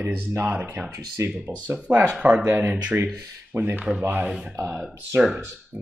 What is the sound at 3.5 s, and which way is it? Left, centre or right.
Speech, right.